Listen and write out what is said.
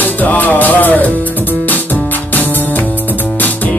The dark.